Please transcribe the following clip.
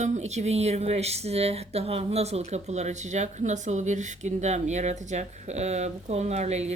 2025 size daha nasıl kapılar açacak, nasıl bir gündem yaratacak, bu konularla ilgili.